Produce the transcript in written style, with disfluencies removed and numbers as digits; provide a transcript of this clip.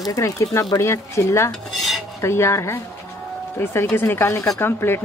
देख रहे हैं कितना बढ़िया चिल्ला तैयार है। तो इस तरीके से निकालने का काम प्लेट।